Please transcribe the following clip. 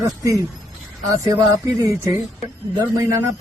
વર્ષથી આ સેવા આપી રહી છે. દર મહિનાના.